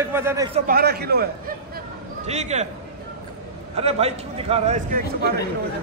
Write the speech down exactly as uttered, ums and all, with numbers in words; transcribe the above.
एक वजन एक सौ बारह किलो है, ठीक है। अरे भाई क्यों दिखा रहा है इसके एक सौ बारह किलो वजन?